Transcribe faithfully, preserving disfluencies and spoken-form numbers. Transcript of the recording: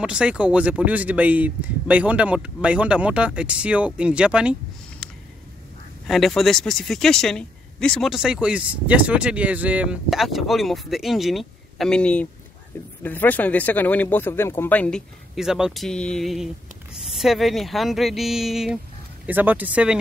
Motorcycle was produced by by Honda by Honda Motor at C O in Japan. And for the specification, this motorcycle is just rated as um, the actual volume of the engine. I mean, the first one and the second one, both of them combined, is about seven hundred is about seven.